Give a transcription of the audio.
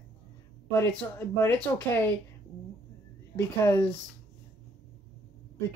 But it's okay because.